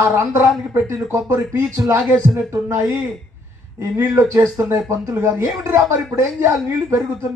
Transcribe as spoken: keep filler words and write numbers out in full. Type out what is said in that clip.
ఆ రంధ్రానికి పెట్టిన కొబ్బరి పీచు లాగేసినట్టున్నాయి, ఈ నీళ్ళు చేస్తున్నాయి. పంతులు గారు ఏమిటిరా మరి ఇప్పుడు ఏం చేయాలి, నీళ్లు పెరుగుతున్నాయి.